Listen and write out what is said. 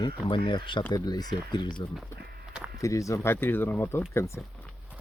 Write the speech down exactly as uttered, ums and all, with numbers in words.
Company একসাথে লইছে তিরিশ জন, তিরিশ জন পঁয়ত্রিশ জনের মতো ক্যান্সেল।